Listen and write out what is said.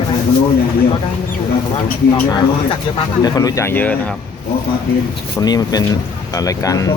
ไข่พะโล้อย่างเดียวนะครับขนมจีนเล็กน้อย ได้คนรู้จักเยอะนะครับ ขอปลาเค็ม ตรงนี้มันเป็นรายการ